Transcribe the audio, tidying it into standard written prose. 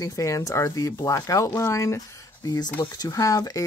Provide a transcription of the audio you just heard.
Fans are the Blackout line. These look to have a